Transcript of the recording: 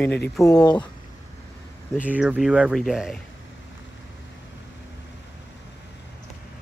Community pool. This is your view every day.